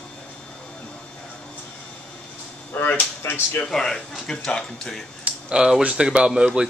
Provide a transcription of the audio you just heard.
All right, thanks, Skip. All right, good talking to you. What'd you think about Mobley?